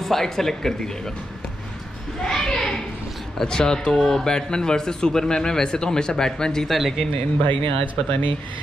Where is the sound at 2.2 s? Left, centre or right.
Centre.